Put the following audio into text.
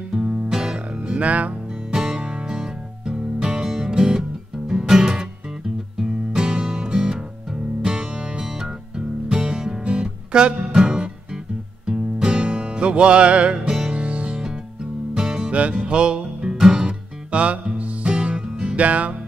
Now. Cut the wires that hold us down.